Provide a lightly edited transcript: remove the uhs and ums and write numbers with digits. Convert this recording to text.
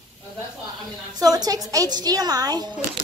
So it takes HDMI, which